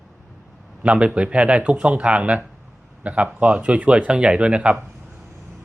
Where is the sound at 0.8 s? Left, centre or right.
Centre.